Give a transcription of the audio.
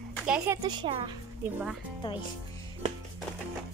Guys, ito siya. Diba? Toys.